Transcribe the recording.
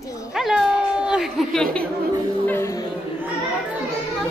Hello.